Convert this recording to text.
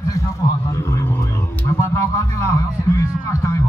Vocês estão com vontade de correr, evoluir. Vai para trás o carro de lá, é o serviço, o castanho.